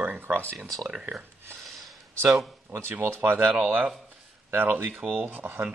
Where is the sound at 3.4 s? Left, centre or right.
Right.